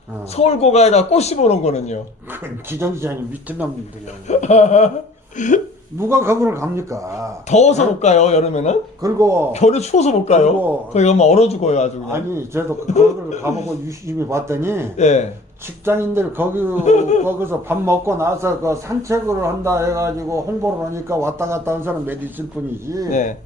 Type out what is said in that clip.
서울고가에다 꽃 심어놓은 거는요. 그건 지정시장이 미친놈들이야. 누가 거기를 갑니까? 더워서 못 가요, 여름에는? 그리고 겨울에 추워서 못 가요. 거기 가면 얼어 죽어요, 아주 그냥. 아니, 저도 거기를 가보고 유심히 봤더니 예. 직장인들 거기서 밥 먹고 나서 그 산책을 한다 해가지고 홍보를 하니까 왔다 갔다 하는 사람 몇 있을 뿐이지. 네.